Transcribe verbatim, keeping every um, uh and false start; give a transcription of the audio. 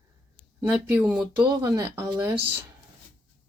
Напівмутоване, але ж.